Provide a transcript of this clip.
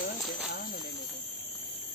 Anu deh itu.